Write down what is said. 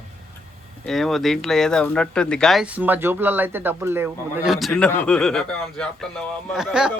ఏమో దీంట్లో ఏదో ఉన్నట్టుంది గాయస్. మా జోబులలో అయితే డబ్బులు లేవు, ముందే చెప్తున్నాము. చేస్తున్నావా అమ్మ?